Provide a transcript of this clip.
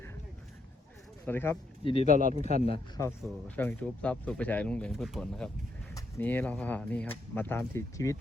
สวัสดีครับ ยินดีต้อนรับทุกท่านนะเข้าสู่ช่องยูทูบซับสุประชัยลุงเหลืองพืชผลนะครับ นี้เราก็นี่ครับมาตามติดชีวิต